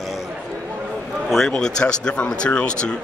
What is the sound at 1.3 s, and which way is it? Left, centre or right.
Speech, centre.